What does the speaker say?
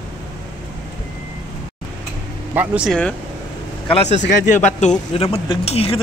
Manusia kalau saya sengaja batuk, dia nama dengki ke.